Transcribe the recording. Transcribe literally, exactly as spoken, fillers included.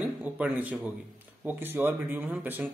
ऊपर नीचे होगी। वो किसी और वीडियो में हम पेशेंट।